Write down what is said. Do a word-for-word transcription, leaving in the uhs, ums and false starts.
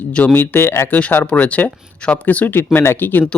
জমিতে একই সার পড়েছে, সব কিছুই ট্রিটমেন্ট একই, কিন্তু।